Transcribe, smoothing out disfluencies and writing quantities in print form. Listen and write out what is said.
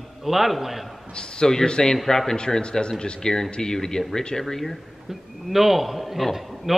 A lot of land. So you're saying crop insurance doesn't just guarantee you to get rich every year? No. Oh. No.